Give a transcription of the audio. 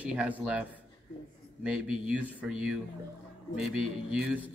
She has left may be used for you, may be used.